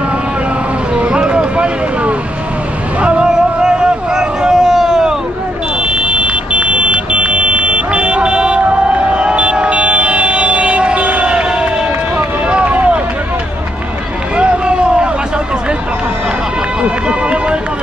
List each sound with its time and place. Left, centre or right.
0.9 s a sound: right
5.8 s vehicle: centre
12.4 s run: right
14.3 s run: right
16.8 s run: right